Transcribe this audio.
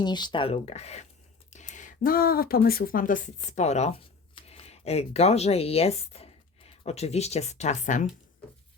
Mini sztalugach. No, pomysłów mam dosyć sporo. Gorzej jest oczywiście z czasem.